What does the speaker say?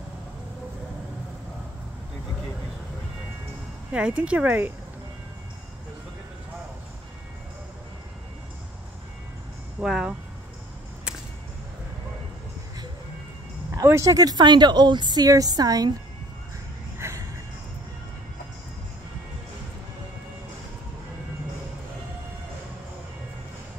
I think the KP's was right there. Yeah, I think you're right. Because look at the tiles. Wow. I wish I could find an old Sears sign.